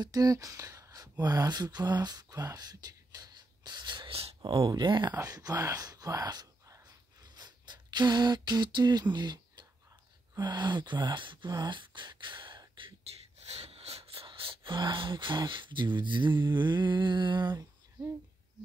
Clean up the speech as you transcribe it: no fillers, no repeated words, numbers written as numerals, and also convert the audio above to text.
Oh yeah.